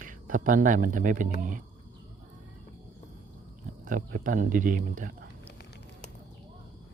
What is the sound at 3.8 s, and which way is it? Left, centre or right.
Speech, right.